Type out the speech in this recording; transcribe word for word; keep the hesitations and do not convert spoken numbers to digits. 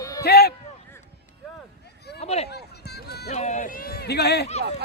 팁! 한 번에. 네가 해.